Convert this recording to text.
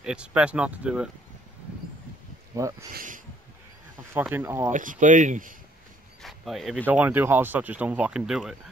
It's best not to do it. What? I'm fucking hard. Explain. Like, if you don't want to do hard stuff, just don't fucking do it.